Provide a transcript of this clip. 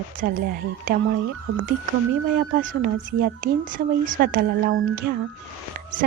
चालले आहे. त्यामुळे अगदी कमी वयापासूनच या तीन सवयी स्वतःला लावून घ्या.